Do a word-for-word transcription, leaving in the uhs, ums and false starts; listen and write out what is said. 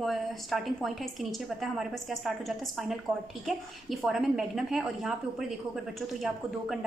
Starting point है, इसके नीचे पता है हमारे पास क्या स्टार्ट हो जाता है, स्पाइनल कॉर्ड, ठीक है। ये फोरामेन मैग्नम है और यहाँ पे ऊपर देखो अगर बच्चों तो ये आपको दो।